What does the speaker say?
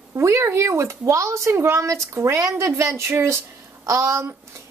We are here with Wallace and Gromit's Grand Adventures.